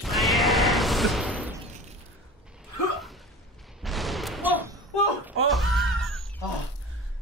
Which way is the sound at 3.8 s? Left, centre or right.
Centre.